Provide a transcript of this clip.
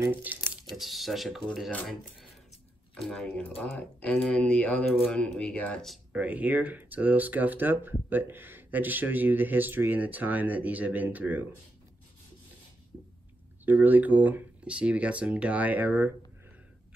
It's such a cool design. I'm not even gonna lie. And then the other one we got right here. It's a little scuffed up, but that just shows you the history and the time that these have been through. They're really cool. You see we got some die error.